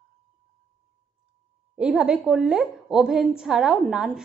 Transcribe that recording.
এইভাবে করলে ওভেন ছাড়াও নান।